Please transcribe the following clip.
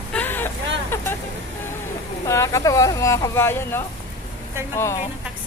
Nakakatawa mga kabayan, no? Tayo maghintay ng taxi.